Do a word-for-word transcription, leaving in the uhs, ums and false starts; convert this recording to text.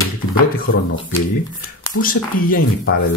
Την πρώτη χρονοπύλη που σε πηγαίνει.